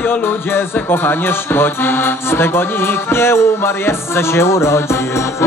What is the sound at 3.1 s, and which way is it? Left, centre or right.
Music, left.